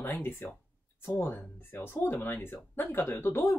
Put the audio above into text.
ないんですよ。そうなんですよ。そうでもないんですよ。何かというと、どういう